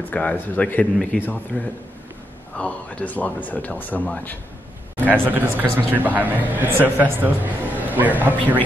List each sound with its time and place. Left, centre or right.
0.1 s speech: left
5.2 s a man's voice: right